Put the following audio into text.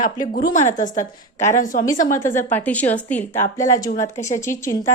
आपले गुरु मानत असतात, कारण स्वामी समर्थ जर पाठीशी असतील तर आपल्याला जीवनात कशाची चिंता.